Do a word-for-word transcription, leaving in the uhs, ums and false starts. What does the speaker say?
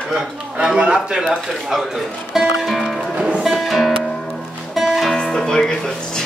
Run, run after, after. After. Гоё.